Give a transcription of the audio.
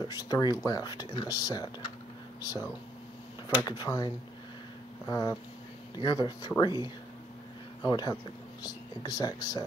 There's three left in the set. So if I could find the other three, I would have the exact set.